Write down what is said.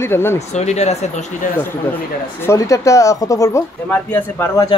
Litre না নি? 6 litre আছে, 10 লিটার আছে, 15 লিটার আছে। 6 লিটারটা কত পড়বো? এমআরপি আছে 12,000।